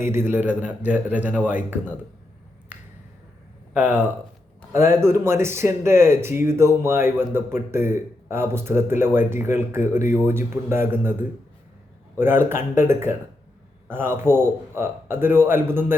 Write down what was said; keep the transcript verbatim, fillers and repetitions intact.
ഈ രീതിയിലൊരു രചന രചന വായിക്കുന്നത്. അതായത് ഒരു മനുഷ്യന്റെ ജീവിതവുമായി ബന്ധപ്പെട്ട് ആ പുസ്തകത്തിലെ വരികൾക്ക് ഒരു യോജിപ്പുണ്ടാകുന്നത് ഒരാൾ കണ്ടെടുക്കുകയാണ്. അപ്പോൾ അതൊരു അത്ഭുതം.